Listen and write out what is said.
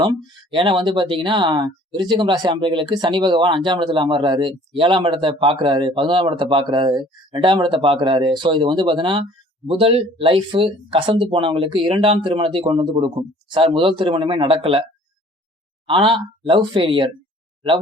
ஏன்னா வந்து பார்த்தீங்கன்னா விருச்சிகம் ராசி அன்பர்களுக்கு சனி பகவான் 5ஆம் இடத்துல அமர்றாரு, 7ஆம் இடத்தை பார்க்குறாரு, 11ஆம் இடத்தை பார்க்குறாரு, 2ஆம் இடத்தை பார்க்குறாரு. ஸோ இது வந்து பார்த்தீங்கன்னா முதல் லைஃப் கசந்து போனவங்களுக்கு இரண்டாம் திருமணத்தை கொண்டு வந்து கொடுக்கும். சார் முதல் திருமணமே நடக்கல, ஆனா love failure, love.